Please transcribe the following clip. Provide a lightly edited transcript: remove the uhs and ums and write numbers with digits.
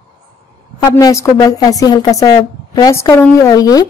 अब मैं इसको बस ऐसे हल्का सा प्रेस करूंगी और ये।